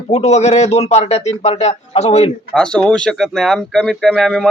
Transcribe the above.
फूट वगैरे दोन पार्ट्या, तीन पार्ट्या असं होईल? असं होऊ शकत नाही. आम्ही कमीत कमी आम्ही.